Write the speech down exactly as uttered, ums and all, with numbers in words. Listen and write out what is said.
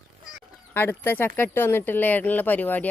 അടുത്ത ചക്കട്ട് വന്നിട്ടുള്ള ഏട്ടനുള്ള പരിപാടി.